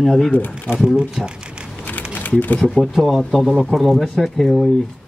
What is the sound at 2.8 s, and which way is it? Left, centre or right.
Speech, centre.